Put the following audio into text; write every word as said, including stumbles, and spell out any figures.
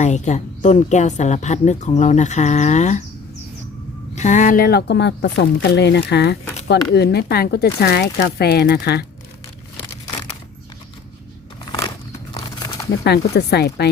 กับต้นแก้วสารพัดนึกของเรานะคะ ค่ะแล้วเราก็มาผสมกันเลยนะคะ ก่อนอื่นแม่ปางก็จะใช้กาแฟนะคะ แม่ปางก็จะใส่ไป